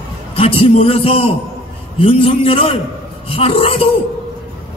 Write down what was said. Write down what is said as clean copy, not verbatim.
같이 모여서 윤석열을 하루라도.